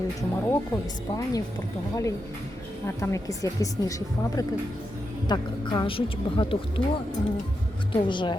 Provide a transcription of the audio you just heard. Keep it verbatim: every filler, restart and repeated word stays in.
У Марокко, Іспанії, в Португалії, а там якісь якісніші фабрики. Так кажуть багато хто, е, хто вже.